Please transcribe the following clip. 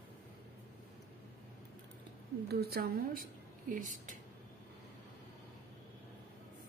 2 চামচ ইস্ট।